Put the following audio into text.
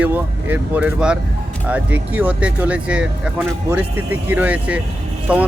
নেব এর পরের বার যে কি হতে চলেছে, এখনের পরিস্থিতি কি রয়েছে, সমস্ত।